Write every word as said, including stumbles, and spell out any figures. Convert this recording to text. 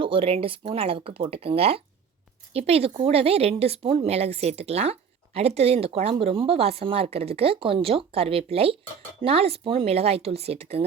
ஒரு ரெண்டு ஸ்பூன் அளவுக்கு போட்டுக்குங்க. இப்போ இது கூடவே ரெண்டு ஸ்பூன் மிளகு சேர்த்துக்கலாம். அடுத்தது இந்த குழம்பு ரொம்ப வாசமாக இருக்கிறதுக்கு கொஞ்சம் கருவேப்பிலை, நாலு ஸ்பூன் மிளகாய்த்தூள் சேர்த்துக்குங்க.